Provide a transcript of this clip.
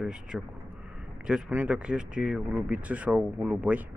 Ciocu. Puteți spune dacă este ulubiță sau uluboi?